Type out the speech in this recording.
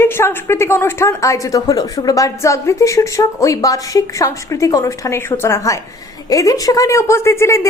সাংস্কৃতিক অনুষ্ঠান আয়োজিত হলো। শুক্রবার জাগৃতি শীর্ষক ওই বার্ষিক সাংস্কৃতিক অনুষ্ঠানের সূচনা হয়। এদিন সেখানে উপস্থিত ছিলেন।